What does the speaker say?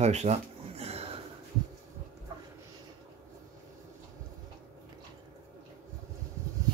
Post that.